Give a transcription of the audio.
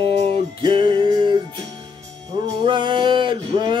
Red, red.